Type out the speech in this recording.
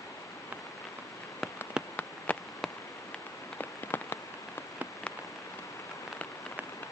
(no speech)